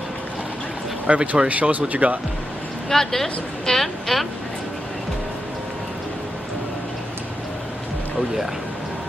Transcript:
All right, Victoria, show us what you got. Got this and. Oh yeah.